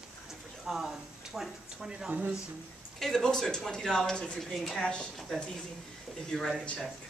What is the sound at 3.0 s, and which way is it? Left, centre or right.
Speech, centre.